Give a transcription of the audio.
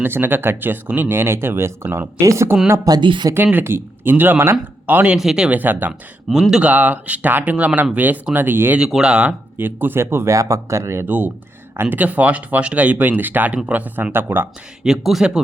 చిన్న చిన్నగా కట్ చేసుకుని నేనైతే వేసుకున్నాను. వేసుకున్న 10 సెకండ్లకి ఇందులో మనం ఆనియన్స్ అయితే వేసేద్దాం. ముందుగా స్టార్టింగ్లో మనం వేసుకున్నది ఏది కూడా ఎక్కువసేపు వేపక్కర్లేదు, అందుకే ఫాస్ట్గా అయిపోయింది స్టార్టింగ్ ప్రాసెస్ అంతా కూడా. ఎక్కువసేపు.